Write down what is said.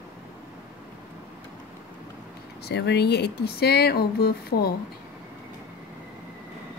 RM7.80 over 4.